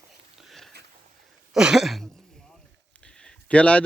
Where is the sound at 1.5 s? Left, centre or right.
Centre.